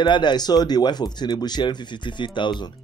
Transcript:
The other day I saw the wife of Tinubu sharing 50,000.